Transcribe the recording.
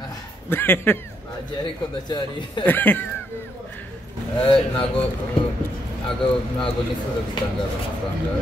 Nagiye ariko ndacyari. Ntago nifuza gutangaza amafaranga.